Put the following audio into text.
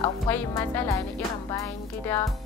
Akwai matsala na irin bayan gida.